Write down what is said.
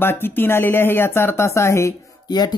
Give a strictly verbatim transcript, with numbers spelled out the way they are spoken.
बाकी तीन आलेले आहे. याचा अर्थ असा आहे की या.